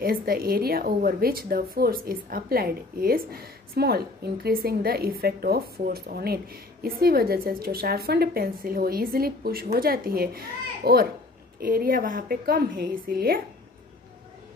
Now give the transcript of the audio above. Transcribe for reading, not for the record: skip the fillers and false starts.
As the area over which the force is applied is small, increasing the effect of force on it. इसी वजह से जो sharpened pencil हो easily push हो जाती है और एरिया वहाँ पे कम है, इसीलिए।